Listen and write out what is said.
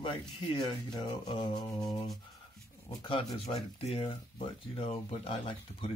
Right here, you know, Wakanda is right up there, but you know, but I like to put it.